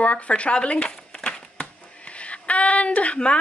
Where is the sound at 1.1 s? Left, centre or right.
Left.